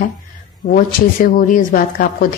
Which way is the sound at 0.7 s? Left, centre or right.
Left.